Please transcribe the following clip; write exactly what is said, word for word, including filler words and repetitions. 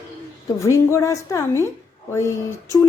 তো ভৃঙ্গরাজটা আমি ওই চুল।